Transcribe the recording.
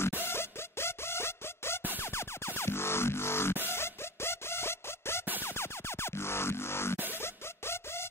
(no speech)